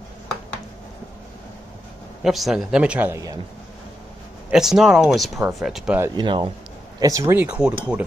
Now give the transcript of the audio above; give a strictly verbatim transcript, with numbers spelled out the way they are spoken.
Oops, let me try that again. It's not always perfect, but, you know, it's really cool to cool to.